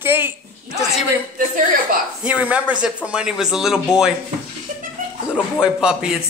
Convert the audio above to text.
Gate. No, the cereal box. He remembers it from when he was a little boy. Little boy puppy. It's